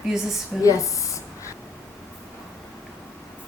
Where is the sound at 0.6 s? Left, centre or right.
Left.